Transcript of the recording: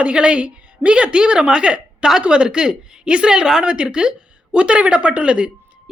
மிக தீவிரமாக தாக்குவதற்கு இஸ்ரேல் இராணுவத்திற்கு உத்தரவிடப்பட்டுள்ளது.